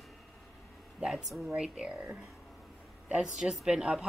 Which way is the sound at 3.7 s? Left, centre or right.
Centre.